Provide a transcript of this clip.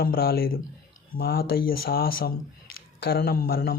రాలేదు. మాతయ్య సాహసం, కరణం మరణం.